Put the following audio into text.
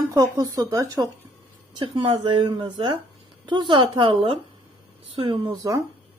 Kokusu da çok çıkmaz evimize. Tuz atalım suyumuza.